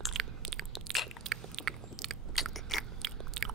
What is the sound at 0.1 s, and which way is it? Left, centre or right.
Biting, right.